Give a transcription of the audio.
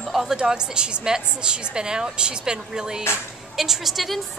All the dogs that she's met since she's been out, she's been really interested and